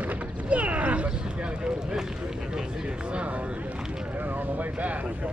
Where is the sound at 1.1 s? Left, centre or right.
Right.